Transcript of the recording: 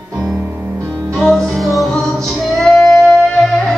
Oh, so I'll cherish.